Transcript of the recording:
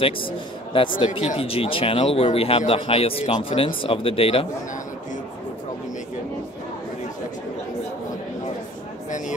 That's the PPG channel where we have the highest confidence of the data. Nanotubes would probably make it very flexible. Not many.